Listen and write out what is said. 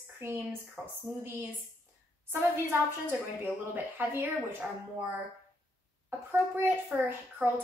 Creams, curl smoothies. Some of these options are going to be a little bit heavier, which are more appropriate for curl.